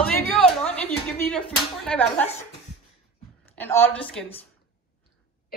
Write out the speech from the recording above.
I'll leave you alone if you give me the free Fortnite Battle Pass and all the skins.